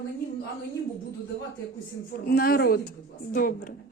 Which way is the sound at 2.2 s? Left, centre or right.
Left.